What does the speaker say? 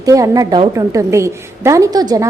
అన్న డౌట్ ఉంటుంది. దానితో జనాలు.